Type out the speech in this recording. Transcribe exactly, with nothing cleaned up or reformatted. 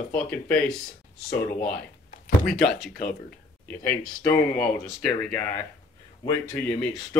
The fucking face, so do I. We got you covered. You think Stonewall's a scary guy? Wait till you meet Stone.